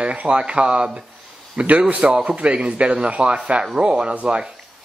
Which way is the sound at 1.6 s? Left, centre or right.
Right.